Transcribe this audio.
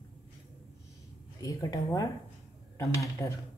ये कटा हुआ टमाटर।